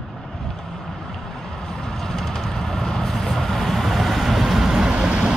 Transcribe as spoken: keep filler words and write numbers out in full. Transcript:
(no speech)